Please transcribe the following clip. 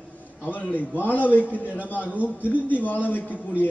அவர்களை வாழ வைக்கின்ற இடமாகவும் திருந்தி வாழ வைக்கக்கூடிய.